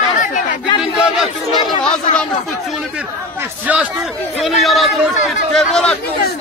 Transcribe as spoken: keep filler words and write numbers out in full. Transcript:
Bütün dövlət qurumlarından hazırlanmış bu suni bir ihtiyacdır, suni yaradılmış bir terror aktıdır.